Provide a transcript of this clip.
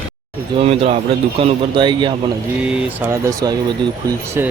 જો મિત્રો, આપણે દુકાન ઉપર તો આવી ગયા, પણ હજી 10:30 વાગે બધું ખુલશે.